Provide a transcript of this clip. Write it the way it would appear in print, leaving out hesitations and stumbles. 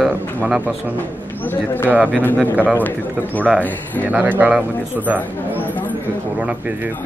मनापासून जितकं अभिनंदन करावं तितकं थोडं आहे. येणाऱ्या काळामध्ये सुद्धा कोरोना.